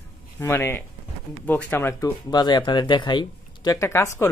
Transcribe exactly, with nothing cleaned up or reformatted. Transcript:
মানে বক্সটা আমরা একটু বাজাই আপনাদের দেখাই। তো একটা কাজ করবেন।